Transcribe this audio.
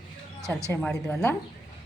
ಚರ್ಚೆ ಮಾಡಿದ್ವಲ್ಲ.